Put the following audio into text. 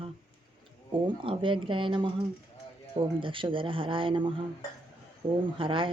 ఓం అవ్యగ్రాయ నమః. ఓం దక్షధరహరాయ నమః. ఓం హరాయ.